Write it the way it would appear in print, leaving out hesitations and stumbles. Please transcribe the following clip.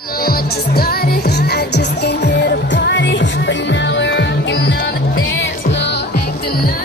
What you started? I just came here to party, but now we're rocking on the dance floor, acting up.